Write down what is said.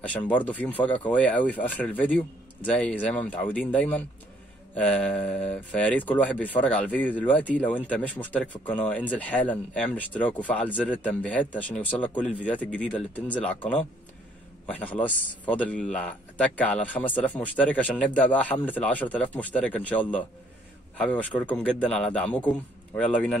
عشان برضو في مفاجأة قوية قوي في آخر الفيديو زي ما متعودين دايما. فيا ريت كل واحد بيتفرج على الفيديو دلوقتي، لو انت مش مشترك في القناة انزل حالا اعمل اشتراك وفعل زر التنبيهات عشان يوصلك كل الفيديوهات الجديدة اللي بتنزل على القناة. وإحنا خلاص فاضل تكة على ال 5000 مشترك عشان نبدأ بقى حملة ال 10000 مشترك ان شاء الله. حابب أشكركم جدا على دعمكم، ويلا بينا.